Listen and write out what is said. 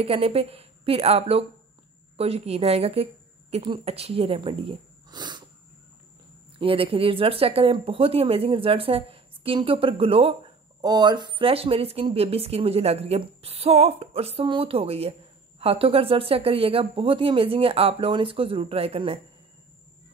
कहने पे फिर आप लोग को यकीन आएगा कि कितनी अच्छी ये रेमेडी है। ये देखिए जी, रिजल्ट चेक करें, बहुत ही अमेजिंग रिजल्ट्स हैं। स्किन के ऊपर ग्लो और फ्रेश मेरी skin, baby skin मुझे लग रही है, सॉफ्ट और स्मूथ हो गई है। हाथों का रिजल्ट चेक करिएगा, बहुत ही अमेजिंग है। आप लोगों ने इसको ज़रूर ट्राई करना है।